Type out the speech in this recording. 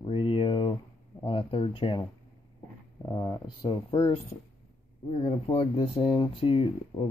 Radio on a third channel. So first, we're going to plug this into what